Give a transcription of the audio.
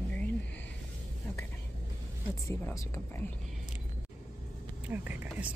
Okay, let's see what else we can find. Okay, guys.